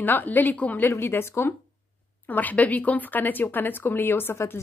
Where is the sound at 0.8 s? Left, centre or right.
Left.